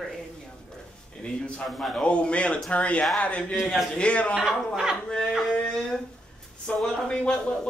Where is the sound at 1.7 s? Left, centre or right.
Centre.